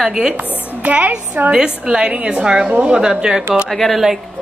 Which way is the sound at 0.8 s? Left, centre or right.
Right.